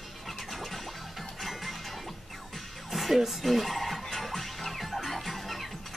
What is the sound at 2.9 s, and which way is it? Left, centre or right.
Music, centre.